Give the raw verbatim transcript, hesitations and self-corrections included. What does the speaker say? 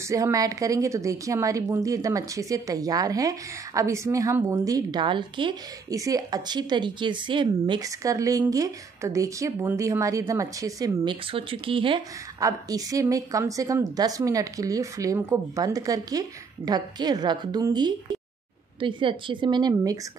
उसे हम ऐड करेंगे। तो देखिए हमारी बूंदी एकदम अच्छे से तैयार है। अब इसमें हम बूंदी डाल के इसे अच्छी तरीके से मिक्स कर लेंगे। तो देखिए बूंदी हमारी एकदम अच्छे से मिक्स हो चुकी है। अब इसे मैं कम से कम दस मिनट के लिए फ्लेम को बंद करके ढक के रख दूंगी। तो इसे अच्छे से मैंने मिक्स।